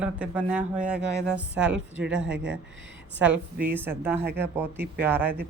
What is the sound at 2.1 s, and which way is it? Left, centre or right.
Speech, right.